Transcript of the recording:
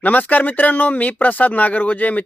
नमस्कार मित्रांनो, मी प्रसाद नागरगोजे.